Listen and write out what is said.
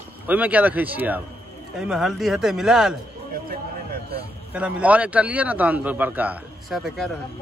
ओहिमे क्या रखै छियै आब? एहिमे हल्दी हेतै मिलायल? केना मिलायल? और एकटा लिअ ने तहन बड़का। सएह तऽ कए रहल।